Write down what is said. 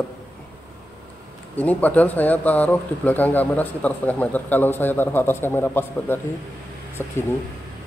Ini padahal saya taruh di belakang kamera sekitar setengah meter. Kalau saya taruh atas kamera pas tadi segini.